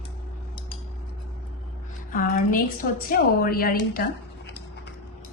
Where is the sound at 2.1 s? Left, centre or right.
Left.